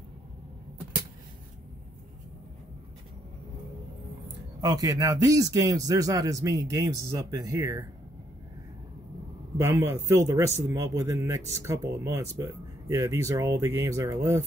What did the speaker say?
Okay, now these games, there's not as many games as up in here. But I'm going to fill the rest of them up within the next couple of months. But yeah, these are all the games that are left.